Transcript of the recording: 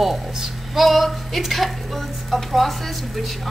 Balls. Well, it's a process which.